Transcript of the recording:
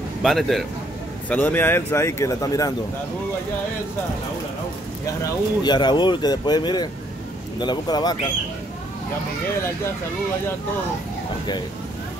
Bannister, salúdame a Elsa ahí que la está mirando. Saludos allá a Elsa, Raúl. Y a Raúl. Y a Raúl, que después, mire, donde la busca la vaca. Y a Miguel allá, saludos allá a todos. Ok.